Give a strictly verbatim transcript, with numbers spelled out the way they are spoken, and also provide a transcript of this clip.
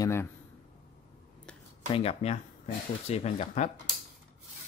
Anh em. Phen gặp nha, phen Fuji phen gặp hết.